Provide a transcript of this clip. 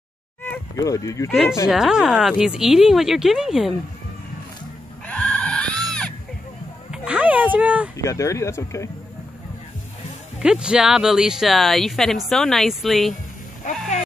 Good. You use Good both hands, job. Exactly. He's eating what you're giving him. Hi, Ezra. You got dirty? That's okay. Good job, Alicia. You fed him so nicely. Okay.